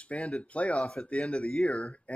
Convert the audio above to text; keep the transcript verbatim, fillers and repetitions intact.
Expanded playoff at the end of the year.